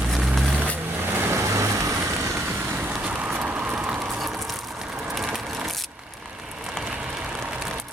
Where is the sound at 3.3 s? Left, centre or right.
Right.